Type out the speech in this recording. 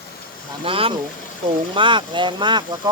น้ำสูงมากแรงมากแล้วก็